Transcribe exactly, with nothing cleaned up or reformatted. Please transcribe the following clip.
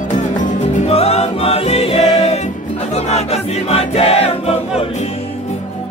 Ngongoli ye azongaka nsima te, ngongoli.